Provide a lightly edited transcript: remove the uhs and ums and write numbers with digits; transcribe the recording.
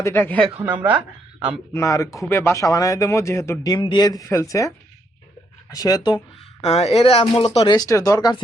মাদিটাকে এখন আমরা আপনার খুবই বাসা বানিয়ে দেবো, যেহেতু ডিম দিয়ে ফেলছে সেহেতু এর মূলত রেস্টের দরকার।